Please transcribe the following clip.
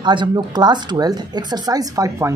आज हम लोग class 12th exercise 5.